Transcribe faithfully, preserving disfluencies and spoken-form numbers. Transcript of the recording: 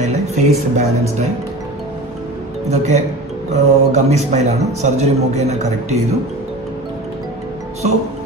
Face ബാലൻസ്ഡായി. ഇതൊക്കെ gummy സ്മൈലാണ്, surgery മുഖേന correct ചെയ്തു. സോ.